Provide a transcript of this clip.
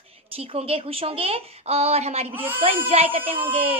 ठीक होंगे, खुश होंगे और हमारी वीडियोस को एंजॉय करते होंगे।